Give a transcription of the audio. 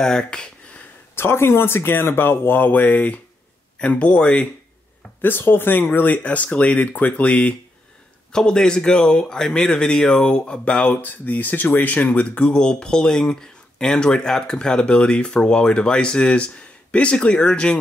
Back, talking once again about Huawei, and boy, this whole thing really escalated quickly. A couple days ago, I made a video about the situation with Google pulling Android app compatibility for Huawei devices, basically urging